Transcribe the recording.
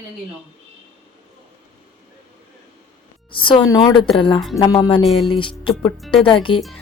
ನೀನು. ಸೊ ನೋಡಿದ್ರಲ್ಲ, ನಮ್ಮ ಮನೆಯಲ್ಲಿ ಇಷ್ಟು ಪುಟ್ಟದಾಗಿ.